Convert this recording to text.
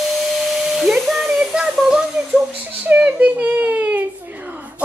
Yeter yeter baloncu, çok şişirdiniz.